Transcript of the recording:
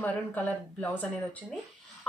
Maroon colour blouse అనేది వచ్చింది.